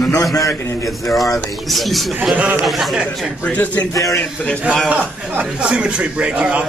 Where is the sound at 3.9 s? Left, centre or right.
Left.